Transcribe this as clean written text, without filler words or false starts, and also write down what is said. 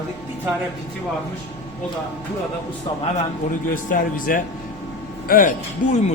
Bir tane piti varmış. O da burada ustam, hemen onu göster bize. Evet, buymuş.